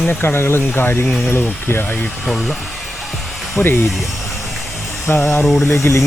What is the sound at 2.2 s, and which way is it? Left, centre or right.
Speech, centre.